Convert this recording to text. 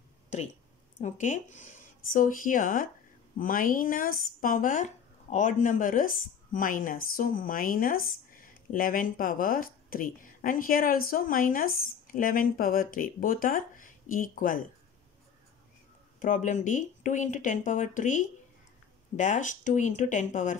3. Okay, so here minus power odd number is minus. So minus 11 power 3, and here also minus 11 power 3. Both are equal. Problem D, 2 into 10 power 3 dash 2 into 10 power